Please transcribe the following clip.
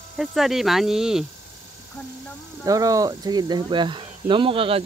햇살이 많이 여러 저기 뭐야 넘어가가지고.